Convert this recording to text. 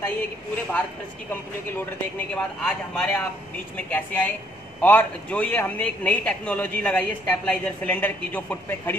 बताइए कि पूरे भारत वर्ष की कंपनियों के लोडर देखने के बाद आज हमारे आप बीच में कैसे आए, और जो ये हमने एक नई टेक्नोलॉजी लगाई है स्टेबलाइजर सिलेंडर की, जो फुट पे खड़ी।